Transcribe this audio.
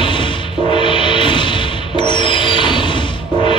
(no speech)